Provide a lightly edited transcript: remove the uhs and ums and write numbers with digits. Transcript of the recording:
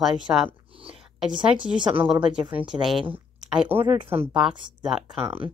Shop. I decided to do something a little bit different today. I ordered from Boxed.com.